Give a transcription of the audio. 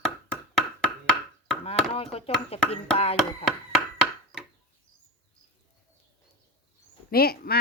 หมาน้อยก็จ้องจะกินปลาอยู่ค่ะ นี่มา